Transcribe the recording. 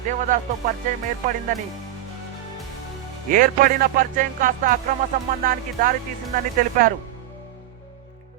దేవదాస్తో పరిచయం ఏర్పడిందని, ఏర్పడిన పరిచయం కాస్త అక్రమ సంబంధానికి దారితీసిందని తెలిపారు.